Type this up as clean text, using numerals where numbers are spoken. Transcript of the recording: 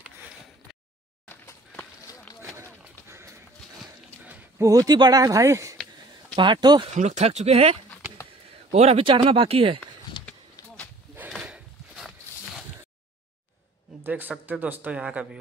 बहुत ही बड़ा है भाई पहाड़, तो हम लोग थक चुके हैं और अभी चढ़ना बाकी है। देख सकते हैं दोस्तों यहाँ का व्यू।